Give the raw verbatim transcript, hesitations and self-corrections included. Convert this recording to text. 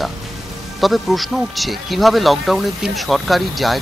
তবে প্রশ্ন উঠছে, কিভাবে লকডাউনের দিন সরকারি জায়গা।